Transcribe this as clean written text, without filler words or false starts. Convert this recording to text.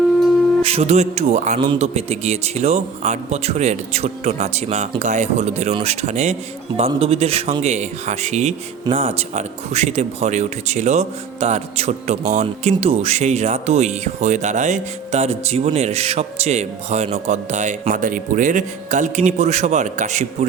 শুধু একটু আনন্দ পেতে গিয়েছিল ৮ বছরের ছোট্ট নাসিমা। গায়ে হলুদের অনুষ্ঠানে বান্ধবীদের সঙ্গে হাসি, নাচ আর খুশিতে ভরে উঠেছিল তার ছোট্ট মন। কিন্তু সেই রাতই হয়ে দাঁড়ায় তার জীবনের সবচেয়ে ভয়ানক অধ্যায়। মাদারীপুরের কালকিনি পৌরসভার কাশীপুর।